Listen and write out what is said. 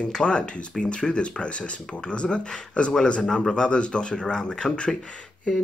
Client who's been through this process in Port Elizabeth, as well as a number of others dotted around the country in